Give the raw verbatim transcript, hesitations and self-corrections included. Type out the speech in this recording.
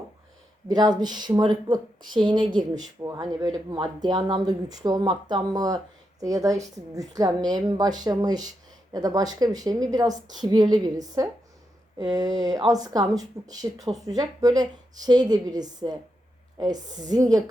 Biraz bir şımarıklık şeyine girmiş bu. Hani böyle maddi anlamda güçlü olmaktan mı ya da işte güçlenmeye mi başlamış ya da başka bir şey mi? Biraz kibirli birisi. Ee, az kalmış bu kişi toslayacak. Böyle şey de birisi. Ee, sizin yakın